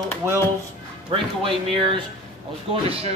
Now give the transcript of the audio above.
Wheels, breakaway mirrors. I was going to show